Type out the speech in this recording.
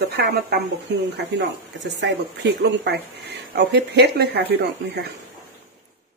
จะพามาตำบักหุ่งค่ะพี่น้อง ก็จะใส่บักพริกลงไป เอาเผ็ดๆ เลยค่ะพี่น้อง นี่ค่ะ